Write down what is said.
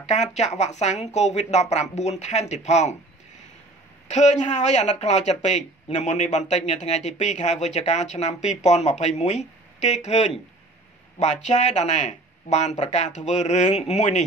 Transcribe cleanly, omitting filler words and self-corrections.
ការចាក់វ៉ាក់សាំង COVID-19 ថែមទៀតផង។ ឃើញហើយអាណិតខ្លោចចិត្តពេក។ នៅមុននេះបន្តិច នៅថ្ងៃទី2 ខែវិច្ឆិកា ឆ្នាំ2021 គេឃើញបាទចែដាណាបានប្រកាសធ្វើរឿងមួយនេះ។